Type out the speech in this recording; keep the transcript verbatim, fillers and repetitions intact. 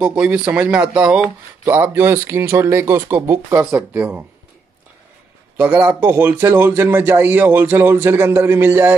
कोई भी समझ में आता हो तो आप जो है स्क्रीनशॉट लेकर उसको बुक कर सकते हो। तो अगर आपको होलसेल होलसेल में चाहिए, होलसेल होलसेल के अंदर भी मिल जाएगा।